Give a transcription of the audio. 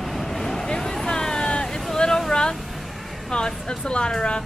It's a little rough. Oh, it's a lot of rough.